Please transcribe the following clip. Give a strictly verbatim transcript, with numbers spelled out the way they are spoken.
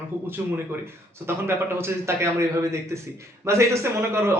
খুব উঁচু মনে করি, তো তখন ব্যাপারটা হচ্ছে যে তাকে আমরা এভাবে দেখতেছি। বা সেইটা হচ্ছে মনে করো।